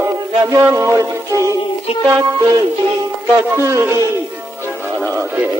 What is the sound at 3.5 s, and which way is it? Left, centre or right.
Music, right.